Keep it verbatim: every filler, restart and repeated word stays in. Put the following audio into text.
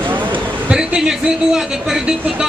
Перед тим, як звітувати перед депутатами,